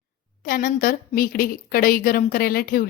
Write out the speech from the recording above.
त्यानंतर मी इकडे कढई गरम करायला ठेवली.